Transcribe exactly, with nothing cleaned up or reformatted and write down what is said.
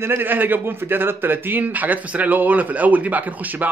النادي الأهلي جاب جون في الدقيقة تلاتة وتلاتين، حاجات في السريع اللي هو قلنا في الأول دي. بعد كده نخش بقى.